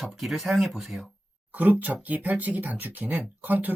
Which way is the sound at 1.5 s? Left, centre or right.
Right.